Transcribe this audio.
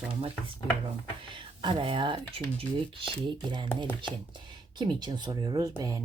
Sormak istiyorum. Araya üçüncü kişi girenler için. Kim için soruyoruz? Beğenen.